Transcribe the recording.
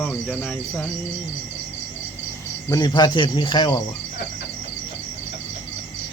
องอย่านายสั่ง มันนี่พาเทศมีใครออกวะ